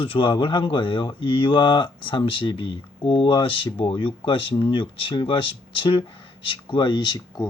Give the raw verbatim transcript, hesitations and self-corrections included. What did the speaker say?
조합을 한 거예요. 이와 삼십이, 오와 십오, 육과 십육, 칠과 십칠, 십구와 이십구.